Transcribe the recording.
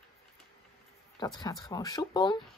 Dat gaat gewoon soepel.